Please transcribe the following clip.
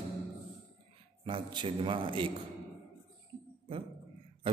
ના છેદમાં 1, બરાબર.